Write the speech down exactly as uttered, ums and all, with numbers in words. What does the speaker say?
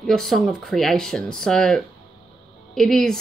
Your song of creation. So it is.